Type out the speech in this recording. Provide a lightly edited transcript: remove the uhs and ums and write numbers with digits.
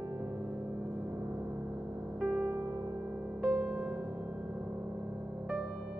(no speech)